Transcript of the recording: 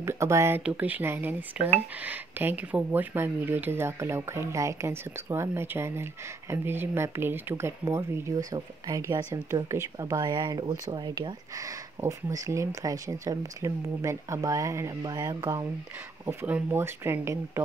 Abaya Turkish line and style. Thank you for watching my video. Jazakallah khair. Like and subscribe my channel and visit my playlist to get more videos of ideas in Turkish abaya and also ideas of Muslim fashions or Muslim women abaya and abaya gown of most trending top.